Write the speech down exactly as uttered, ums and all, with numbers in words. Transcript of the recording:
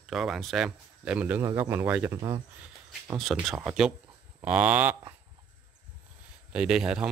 Cho các bạn xem, để mình đứng ở góc mình quay cho nó nó sịn sọ chút. Đó. Thì đi hệ thống.